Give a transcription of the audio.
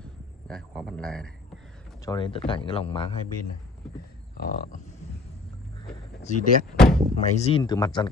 Đây, khóa bản lề này, cho đến tất cả những cái lòng máng hai bên này. Đó. Zin, máy zin từ mặt dàn.